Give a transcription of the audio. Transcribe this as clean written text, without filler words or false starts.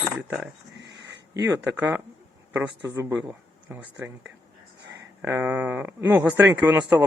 Підлітає. І отака просто зубило гостреньке. Ну, гостреньке воно стало.